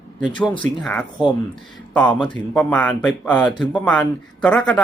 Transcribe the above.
ในช่วงสิงหาคมต่อมาถึงประมาณไปถึงประมาณกรกฎา